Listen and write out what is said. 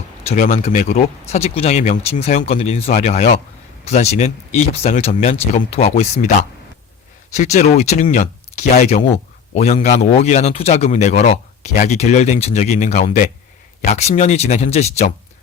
저렴한 금액으로 사직구장의 명칭 사용권을 인수하려 하여 부산시는 이 협상을 전면 재검토하고 있습니다. 실제로 2006년 기아의 경우 5년간 5억이라는 투자금을 내걸어 계약이 결렬된 전적이 있는 가운데 약 10년이 지난 현재 시점